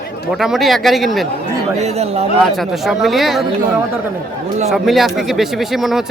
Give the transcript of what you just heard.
মোটামুটি এক গাড়ি কিনবেন। আচ্ছা, তো সব মিলিয়ে আজকে কি বেশি বেশি মনে হচ্ছে?